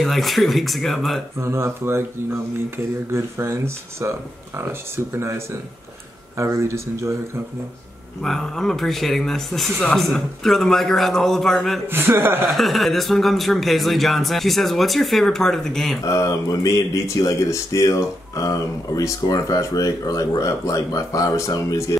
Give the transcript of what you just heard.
Like 3 weeks ago, but I don't know. I feel like, you know, me and Katie are good friends, so I don't know, she's super nice and I really just enjoy her company. Wow, I'm appreciating this. This is awesome. Throw the mic around the whole apartment. This one comes from Paisley Johnson. She says, what's your favorite part of the game? When me and DT like get a steal, or we score on a fast break, or like we're up like by 5 or something, we just get